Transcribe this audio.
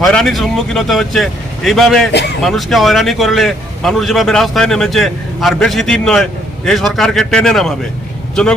হয়রানির সম্মুখীন হতে হচ্ছে। এইভাবে মানুষকে হয়রানি করলে মানুষ যেভাবে রাস্তায় নেমেছে, আর বেশি দিন নয়, এই সরকারকে টেনে নামাবে। জনগণ।